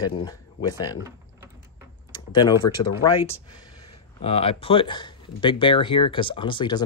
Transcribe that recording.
Hidden within. Then over to the right, I put Big Bear here because honestly it doesn't